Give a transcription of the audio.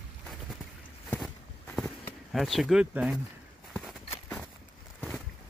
That's a good thing.